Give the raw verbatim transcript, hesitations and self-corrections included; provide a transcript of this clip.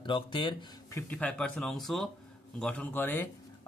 রক্তের fifty five percent অংশ গঠন করে।